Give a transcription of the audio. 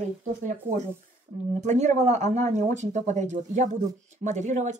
То, что я кожу планировала, она не очень-то подойдет. Я буду моделировать.